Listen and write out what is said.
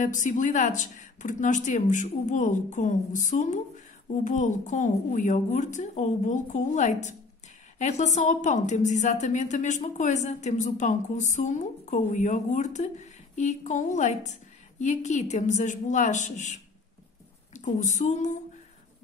Possibilidades, porque nós temos o bolo com o sumo, o bolo com o iogurte ou o bolo com o leite. Em relação ao pão, temos exatamente a mesma coisa. Temos o pão com o sumo, com o iogurte e com o leite. E aqui temos as bolachas com o sumo,